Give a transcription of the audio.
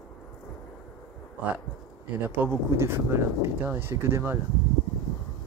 Ouais, il n'y en a pas beaucoup des femelles, hein. Putain, il fait que des mâles.